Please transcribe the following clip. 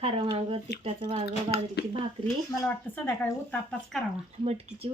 खारं वांग, तिखटाचं वांग, बाजरीची भाकरी. मला वाटतं संध्याकाळी उत्ताप्पाच करावा. मटकीची.